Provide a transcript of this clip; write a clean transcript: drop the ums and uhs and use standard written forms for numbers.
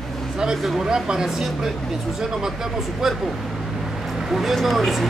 Sabe que guardará para siempre en su seno materno su cuerpo, cubriendo el.